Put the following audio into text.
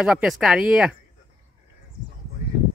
Mais uma pescaria.